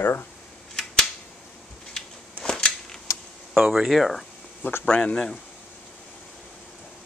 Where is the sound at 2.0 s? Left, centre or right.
Centre.